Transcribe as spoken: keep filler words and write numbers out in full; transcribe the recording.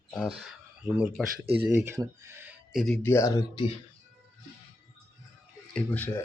আর রুমের পাশে এই যে এইখানে এদিক দিয়ে আরো একটি, এই পাশে।